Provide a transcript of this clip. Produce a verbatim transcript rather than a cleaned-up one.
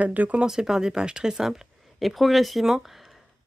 De commencer par des pages très simples et progressivement.